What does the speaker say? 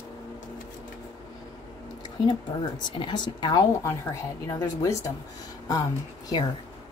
Queen of Birds, and it has an owl on her head. You know, there's wisdom here.